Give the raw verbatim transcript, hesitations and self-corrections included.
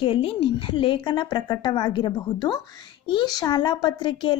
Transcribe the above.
ನಿನ್ನ ಲೇಖನ ಪ್ರಕಟವಾಗಿರಬಹುದು. ಈ ಶಾಲಾ ಪತ್ರಿಕೆಯಲ್ಲಿ.